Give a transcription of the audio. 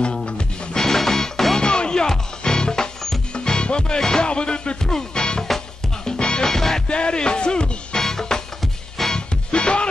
Come on, y'all. My man Calvin and the crew. And Fat Daddy too. You're gonna